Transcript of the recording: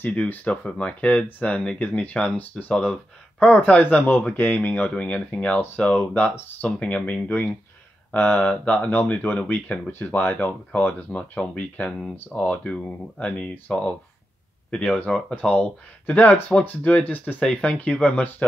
Do stuff with my kids, and it gives me a chance to sort of prioritize them over gaming or doing anything else. So that's something I've been doing that I normally do on a weekend, which is why I don't record as much on weekends or do any sort of videos at all. Today I just want to do it just to say thank you very much to